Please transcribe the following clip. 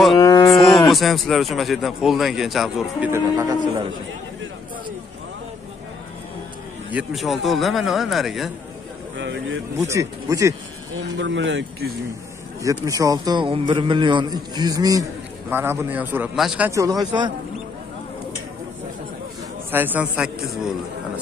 Sovuq bo'lsa ham sizlar uchun mana shu yerdan qo'ldan kelgancha obzor qilib ketaman, faqat sizlar uchun. 76 bo'ldi mana nariga. Buchi, buchi. 11 million 200 ming. 76 11 million 200 ming. Mana buni ham so'rab. Mana shu qancha bo'ldi, Hojisoy? 88 bo'ldi. Mana.